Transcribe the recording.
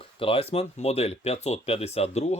Крайсман, модель 552.